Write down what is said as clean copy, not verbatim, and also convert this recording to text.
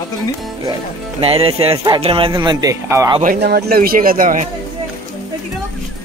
नाही रे, स्पायडरमॅन म्हणते. अभयनं म्हटलं विषय कसा आहे.